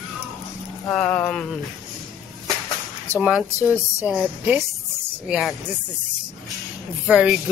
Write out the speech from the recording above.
Tomatoes paste. Yeah, this is very good.